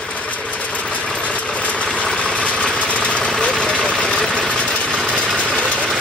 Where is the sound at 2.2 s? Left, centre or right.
Left.